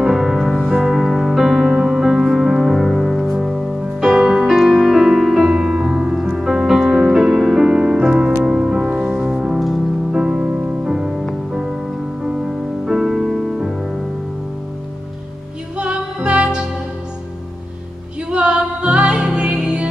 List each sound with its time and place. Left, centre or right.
0.0 s music: centre
3.8 s music: centre
10.4 s music: right
10.9 s music: centre
15.8 s music: right
18.3 s music: right